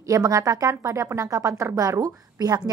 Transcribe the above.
Ia mengatakan pada penangkapan terbaru, pihaknya